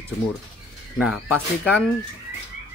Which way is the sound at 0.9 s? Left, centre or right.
Centre.